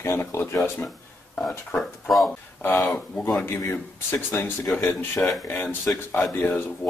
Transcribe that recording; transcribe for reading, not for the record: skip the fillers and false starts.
Mechanical adjustment to correct the problem. We're going to give you 6 things to go ahead and check and 6 ideas of